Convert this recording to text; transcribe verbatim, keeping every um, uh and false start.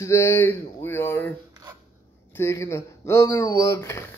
Today we are taking another look.